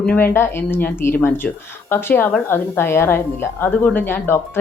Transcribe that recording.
വേണ്ട എന്ന് ഞാൻ തീരുമാനിച്ചു. പക്ഷേ അവൾ അതിന് തയ്യാറായിരുന്നില്ല. അതുകൊണ്ട് ഞാൻ ഡോക്ടറെ